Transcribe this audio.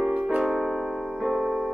(no speech)